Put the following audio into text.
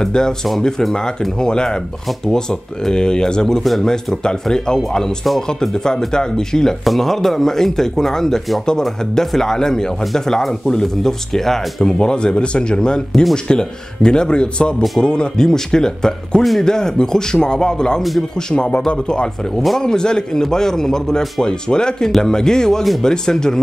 هداف، سواء بيفرق معاك ان هو لاعب خط وسط، يعني زي ما بيقولوا كده المايسترو بتاع الفريق، أو على مستوى خط الدفاع بتاعك بيشيلك. فالنهارده لما انت يكون عندك يعتبر هداف العالمي أو هداف العالم كله ليفاندوفسكي قاعد في مباراة زي باريس سان جيرمان، دي مشكلة. جنابري يتصاب بكورونا، دي مشكلة. فكل ده بيخش مع بعض، العوامل دي بتخش مع بعضها بتقع الفريق. وبرغم ذلك ان بايرن برضه لعب كويس، ولكن لما جه يواجه باريس سان جيرمان.